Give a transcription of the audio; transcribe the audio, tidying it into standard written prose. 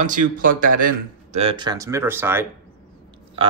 Once you plug that in, the transmitter side,